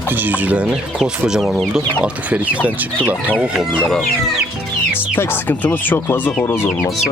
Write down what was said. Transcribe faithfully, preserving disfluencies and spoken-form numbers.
Civcivlerini koskocaman oldu. Artık feriklikten çıktılar. Tavuk oldular abi. Tek sıkıntımız çok fazla horoz olması.